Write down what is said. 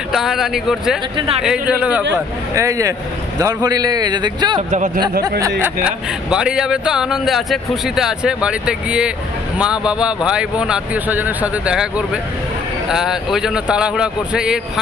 টানাটানি করছে। এই যে হলো ব্যাপার, এই যে ধরফড়ি লেগে গেছে, দেখছো? বাড়ি যাবে তো আনন্দে আছে, খুশিতে আছে, বাড়িতে গিয়ে মা বাবা ভাই বোন আত্মীয় স্বজনের সাথে দেখা করবে, ওই জন্য তাড়াহুড়া করছে। এর।